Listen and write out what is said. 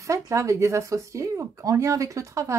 Faites-la avec des associés en lien avec le travail.